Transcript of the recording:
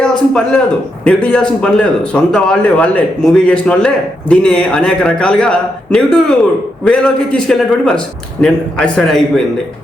చేయాల్సిన పని లేదు, నెగిటివ్ చేయాల్సిన పని లేదు. సొంత వాళ్ళే మూవీ చేసిన వాళ్ళే దీన్ని అనేక రకాలుగా నెగిటివ్ వేలోకి తీసుకెళ్ళినటువంటి పరిస్థితి. నేను అది సరే అయిపోయింది.